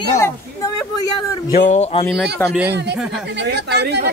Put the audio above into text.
No me podía dormir. Yo, a mí me también.